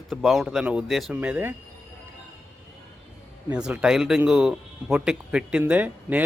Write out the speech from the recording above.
బాగుంటుందన్న ఉద్దేశం మీదే నేను అసలు టైలరింగ్ బొటిక్ పెట్టిందే.